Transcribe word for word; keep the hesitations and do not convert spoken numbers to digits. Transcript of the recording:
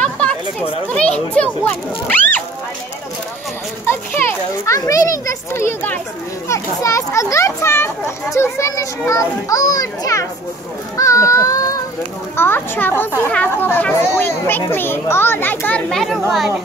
Unbox this. Three, two, one. Okay, I'm reading this to you guys. It says a good time to finish up old tasks. Oh, all troubles you have will pass away quickly. Oh, I got a better one.